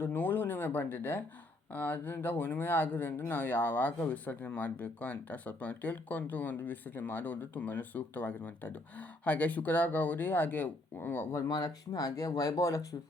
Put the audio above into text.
ನೂಲು ಹುಣ್ಣಿಮೆ ಬಂದಿದೆ. ಅದರಿಂದ ಹುಣ್ಣಿಮೆ ಆಗೋದ್ರಿಂದ ನಾವು ಯಾವಾಗ ವಿಸರ್ಜನೆ ಮಾಡಬೇಕು ಅಂತ ಸ್ವಲ್ಪ ತಿಳ್ಕೊಂಡು ಒಂದು ವಿಸರ್ಜನೆ ಮಾಡುವುದು ತುಂಬಾ ಸೂಕ್ತವಾಗಿರುವಂಥದ್ದು. ಹಾಗೆ ಶುಕ್ರ ಗೌರಿ, ಹಾಗೆ ವರಮಹಾಲಕ್ಷ್ಮಿ, ಹಾಗೆ ವೈಭವಲಕ್ಷ್ಮಿ.